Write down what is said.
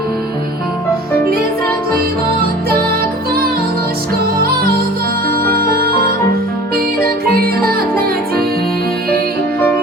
Незрадливо так волошково, і на крилах надій.